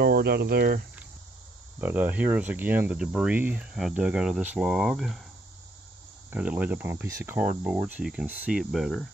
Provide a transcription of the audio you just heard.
Yard out of there. But here is again the debris I dug out of this log. Got it laid up on a piece of cardboard so you can see it better.